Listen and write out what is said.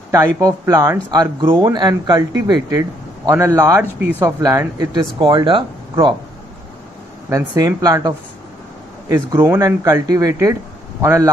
Type of plants are grown and cultivated on a large piece of land, it is called a crop. When same plant is grown and cultivated on a